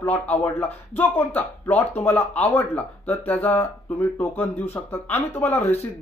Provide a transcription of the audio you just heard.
Plot आवडला, जो कोणता प्लॉट तुम्हाला आवडला तर त्याचा तुम्ही टोकन देऊ शकता. आम्ही तुम्हाला रसीद.